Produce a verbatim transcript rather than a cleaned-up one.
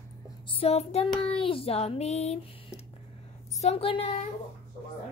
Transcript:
So the my zombie. So I'm gonna.